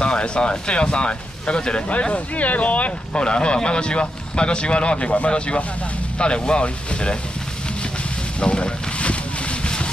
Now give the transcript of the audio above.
三个，三个，最后三个，再阁一个。四个五个。好来好啊，莫阁收啊，莫阁收啊，落去过，莫阁收啊。等下有啊，予你一个，两个。